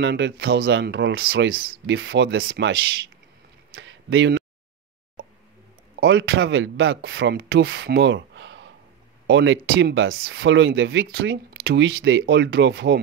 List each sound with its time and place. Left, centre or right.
0.0 s speech: right
3.7 s a sound: right
5.9 s speech: right